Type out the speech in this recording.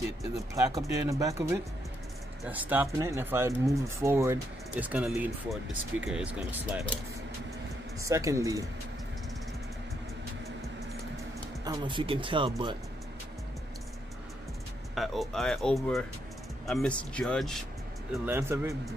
There's a plaque up there in the back of it that's stopping it, and if I move it forward, it's gonna lean forward, the speaker is gonna slide off. Secondly, I don't know if you can tell, but I misjudged the length of it.